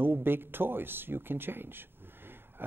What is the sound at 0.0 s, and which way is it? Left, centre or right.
Speech, right.